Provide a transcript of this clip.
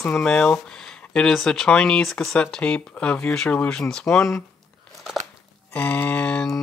In the mail. It is a Chinese cassette tape of Use Your Illusions 1, and